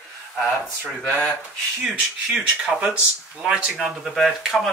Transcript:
Through there, huge, huge cupboards, lighting under the bed, come